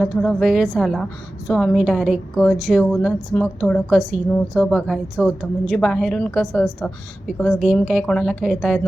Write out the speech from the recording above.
थोडा वेळ झाला, सो आम्ही डायरेक्ट जेवूनच मग थोडं कसिनोचं बघायचं होतं. म्हणजे बाहेरून कसं असतं, because game काय कोणाला खेळता येत.